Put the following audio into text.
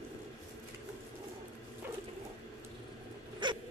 (no speech)